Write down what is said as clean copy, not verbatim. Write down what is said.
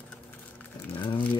And now we